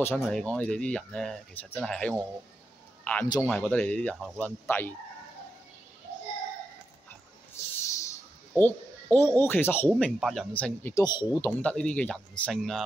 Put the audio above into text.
我想同你講，你哋啲人咧，其實真係喺我眼中係覺得你哋啲人係好撚低。我其實好明白人性，亦都好懂得呢啲嘅人性啊。